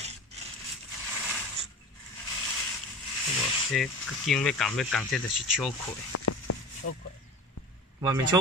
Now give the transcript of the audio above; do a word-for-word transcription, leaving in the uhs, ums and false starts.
无，这阁姜欲共欲共，这就是秋葵。秋葵。外面秋。